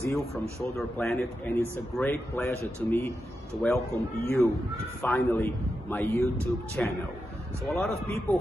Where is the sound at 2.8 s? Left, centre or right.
Centre.